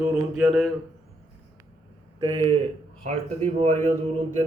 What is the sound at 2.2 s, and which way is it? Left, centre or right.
Speech, right.